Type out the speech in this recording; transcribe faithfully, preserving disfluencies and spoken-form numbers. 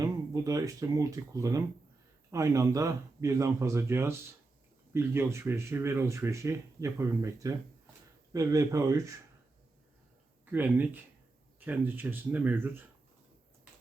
Bu da işte multi kullanım. Aynı anda birden fazla cihaz bilgi alışverişi, veri alışverişi yapabilmekte. Ve W P A üç güvenlik kendi içerisinde mevcut.